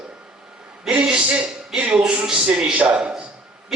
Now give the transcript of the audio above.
Birincisi bir yolsuzluk sistemi inşa edildi.